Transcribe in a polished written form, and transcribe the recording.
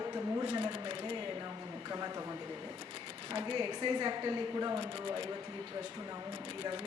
3 ಜನರ ಮೇಲೆ ನಾವು ಕ್ರಮ ತಗೊಂಡಿದ್ದೇವೆ. ಹಾಗೆ ಎಕ್ಸೈಸ್ ಆ್ಯಕ್ಟಲ್ಲಿ ಕೂಡ ಒಂದು 50 ಲೀಟ್ರಷ್ಟು ನಾವು ಈಗಾಗಲೇ.